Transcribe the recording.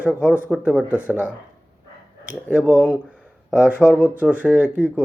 খরচ করতে পারতেছে না এবং সর্বোচ্চ সে কী।